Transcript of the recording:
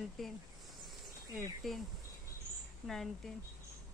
17, 18, 19.